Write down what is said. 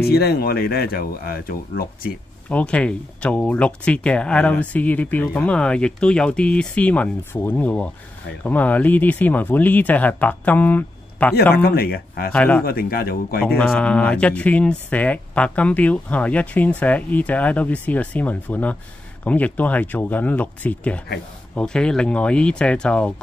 次咧，我哋咧就做6折。 OK，做6折嘅 IWC 呢啲錶，咁啊，亦都有啲斯文款嘅喎。咁啊，呢啲斯文款，呢隻係白金，呢個白金白金嚟嘅，啊，所以個定價就會貴啲，同啊 15萬2。一穿石白金錶嚇，一穿石呢隻 IWC 嘅斯文款啦，咁亦都係做緊6折嘅。OK，另外呢隻就。